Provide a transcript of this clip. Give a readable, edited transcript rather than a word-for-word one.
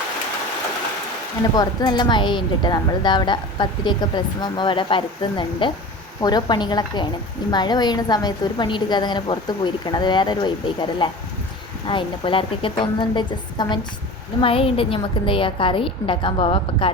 അങ്ങനെ പുറത്ത് നല്ല മഴയുണ്ട് കേട്ടോ. നമ്മളിതാ അവിടെ പത്തിരിയൊക്കെ പ്രസ്മ അവിടെ പരത്തുന്നുണ്ട്. ഓരോ പണികളൊക്കെയാണ്. ഈ മഴ പെയ്യുന്ന സമയത്ത് ഒരു പണിയെടുക്കാതെ അങ്ങനെ പുറത്ത് പോയിരിക്കണം, അത് വേറൊരു വൈബേക്കാരല്ലേ. എന്നെ പോലെ ആർക്കൊക്കെ തോന്നുന്നുണ്ട് ജസ്റ്റ് കമൻറ്റ്. പിന്നെ മഴയുണ്ട്, നമുക്ക് എന്താ ചെയ്യുക, കറി ഉണ്ടാക്കാൻ പോവാം. അപ്പോൾ കറി.